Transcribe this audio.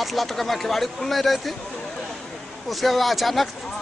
लात का केवाड़ी खुल नहीं रही थी। उसके बाद अचानक।